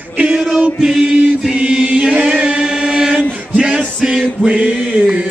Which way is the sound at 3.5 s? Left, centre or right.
Centre.